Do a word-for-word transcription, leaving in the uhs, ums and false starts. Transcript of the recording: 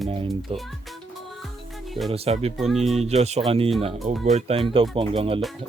Nahinto. Pero sabi po ni Joshua kanina, overtime daw po hanggang ala-